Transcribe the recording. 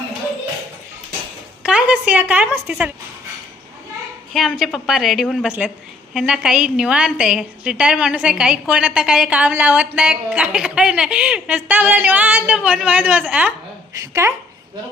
काय ग सिया, काय मस्ती चालू? हे आमचे पप्पा रेडी होऊन बसलेत. ह्यांना काही निवांत आहे, रिटायर माणूस आहे. काही कोण आता काही काम लावत नाही, काय काय नाही, नुसता आपला निवांत फोन बघत बस. आ काय?